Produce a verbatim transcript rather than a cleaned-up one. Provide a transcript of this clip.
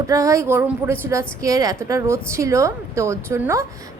এতটাই গরম পড়েছিল আজকের, এতটা রোদ ছিল, তো ওর জন্য।